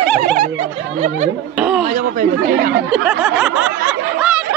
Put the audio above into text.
সোমাই যাব পাৰিব।